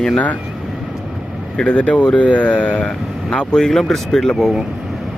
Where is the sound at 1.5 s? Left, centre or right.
Centre.